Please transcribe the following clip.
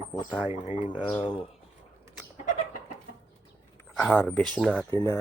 Po tayo ngayon ang harvest natin na.